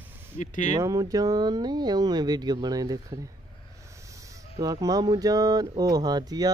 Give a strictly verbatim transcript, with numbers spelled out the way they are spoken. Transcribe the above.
इत्थे। मामू जान नहीं है, उवें वीडियो बनाए देख रहे। तो आख मामू जान ओ हाजिया।